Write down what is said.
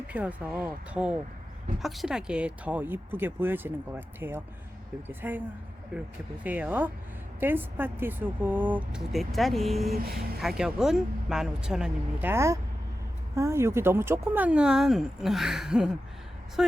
피어서 더 확실하게 더 이쁘게 보여지는 것 같아요. 이렇게 보세요. 댄스 파티 수국 2대짜리 가격은 15,000원입니다. 아, 여기 너무 조그만한.